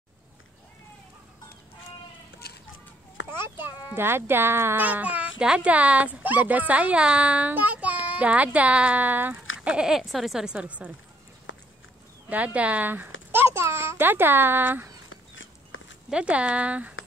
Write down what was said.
Dadah. Dadah. Dadah. Dadah sayang. Dadah. Dadah. Sorry, sorry, sorry, sorry. Dadah. Dadah. Dadah. Dadah.